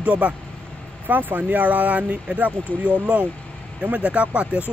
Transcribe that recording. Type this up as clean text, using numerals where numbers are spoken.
Ìjọba fáǹfààní ara wa ni. Ẹ dákun torí Ọlọ́run, ẹ má jẹ́ ká pàtẹ.